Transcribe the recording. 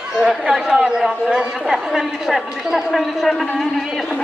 Kijk eens aan, Jan. Het is toch Felix Otten. Het is toch Felix Otten die hier die eerste.